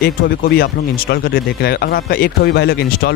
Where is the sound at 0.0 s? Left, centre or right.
Left.